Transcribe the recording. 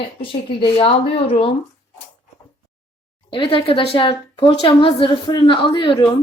Bu şekilde yağlıyorum. Evet arkadaşlar, poğaçam hazır. Fırına alıyorum.